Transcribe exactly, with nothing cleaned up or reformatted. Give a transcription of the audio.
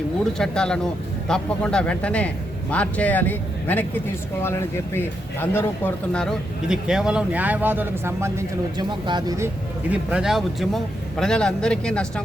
ఈ మూడు చట్టాలను తప్పకుండా వెంటనే మార్చేయాలి, వెనక్కి తీసుకోవాలని చెప్పి అందరూ కోరుతున్నారు. ఇది కేవలం న్యాయవాదులకు సంబంధించిన ఉద్యమం కాదు. ఇది ఇది ప్రజా ఉద్యమం. ప్రజలందరికీ నష్టం.